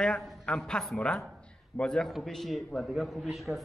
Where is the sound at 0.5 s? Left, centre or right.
Centre.